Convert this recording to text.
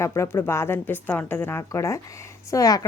అప్పుడప్పుడు బాధ అనిపిస్తూ ఉంటుంది నాకు కూడా. సో అక్కడ.